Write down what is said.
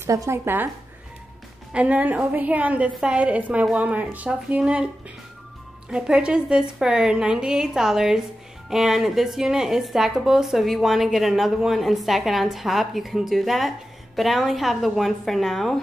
Stuff like that. And then over here on this side is my Walmart shelf unit. I purchased this for $98, and this unit is stackable, so if you want to get another one and stack it on top, you can do that. But I only have the one for now.